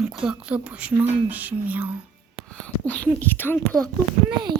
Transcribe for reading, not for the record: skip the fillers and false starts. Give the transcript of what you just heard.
Kulaklığı boşuna almışım ya. Oğlum, iki tane kulaklık ne?